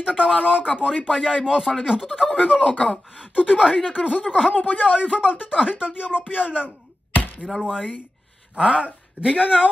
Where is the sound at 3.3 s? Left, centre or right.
Right.